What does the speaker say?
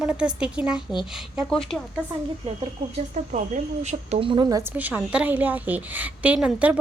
म्हणत असते की नाही, या गोष्टी आता सांगितलं तर खूप जास्त प्रॉब्लेम होऊ शकतो, म्हणूनच मी शांत राहिले आहे, ते नंतर.